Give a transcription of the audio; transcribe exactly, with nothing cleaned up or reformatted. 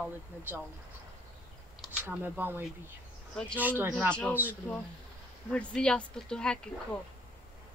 Gjallit me gjallit. S'ka me ba më i bi. Po gjallit me gjallit, po. Mërzia s'po të heke ko.